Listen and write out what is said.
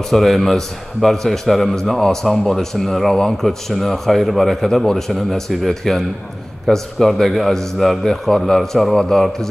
So'raymiz. Barcha ishlarimizni oson bo'lishini, ravon ko'chishini, xayr barakada bo'lishini nasib etgan. Kasbkordagi azizlar, dehqonlar, chorvador.